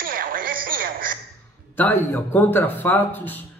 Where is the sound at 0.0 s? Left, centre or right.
Right.